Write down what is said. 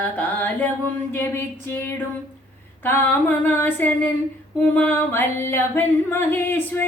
കാലവും ജപിച്ചിടും. കാമനാശനൻ ഉമാവല്ലഭൻ മഹേശ്വരൻ.